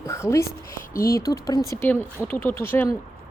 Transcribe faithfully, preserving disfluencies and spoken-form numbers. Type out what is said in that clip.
Хлист. І тут, в принципі, отут от уже.